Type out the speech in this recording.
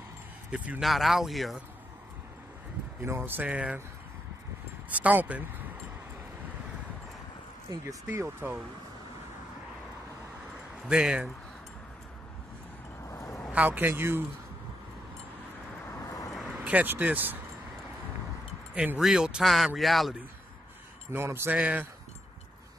If you're not out here, you know what I'm saying, stomping in your steel toes, then how can you catch this in real time reality? You know what I'm saying?